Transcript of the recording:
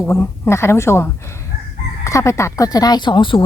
0 นะคะท่านผู้ชม ถ้าไปตัดก็จะได้ 20